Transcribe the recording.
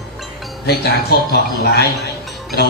ហើយការខុសថោះទាំងឡាយត្រូវ។